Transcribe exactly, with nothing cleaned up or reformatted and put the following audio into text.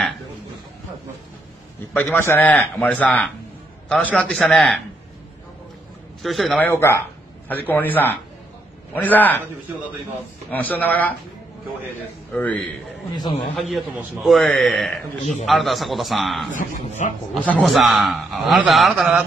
いっぱい来ましたね、おまわりさん。楽しくなってきたね。一人一人名前言おうか。端っこのお兄さん。お兄さん。私、牛尾だと言います。うん、人の名前は？恭平です。おい。お兄さんは？萩谷と申します。おい。あなたは迫田さん。あ、迫さん。あなた、あなた、あなた。